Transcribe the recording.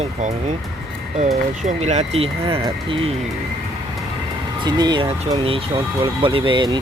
ของ ช่วงเวลาตี 5ที่ นี่นะช่วงนี้ช่วงบริเวณ